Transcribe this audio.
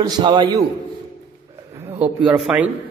How are you? Hope you are fine.